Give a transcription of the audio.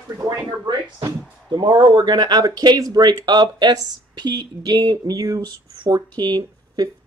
For joining our breaks. Tomorrow we're going to have a case break of SP Game Use 14-15.